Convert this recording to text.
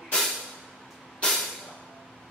(no speech)